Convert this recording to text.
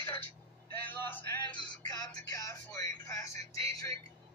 In Los Angeles, Compton, California, Pastor Dietrich.